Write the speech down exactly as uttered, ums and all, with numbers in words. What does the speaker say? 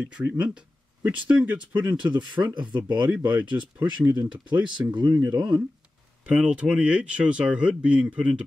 Treatment, which then gets put into the front of the body by just pushing it into place and gluing it on. Panel twenty-eight shows our hood being put into